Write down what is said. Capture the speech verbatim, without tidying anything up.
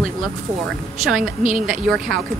Look for, showing that, meaning that your cow could